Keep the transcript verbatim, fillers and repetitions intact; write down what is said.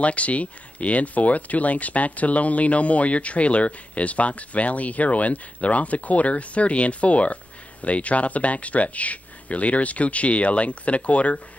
Lexi in fourth, two lengths back to Lonely No More. Your trailer is Fox Valley Heroine. They're off the quarter, thirty and four. They trot up the backstretch. Your leader is Coochie, a length and a quarter.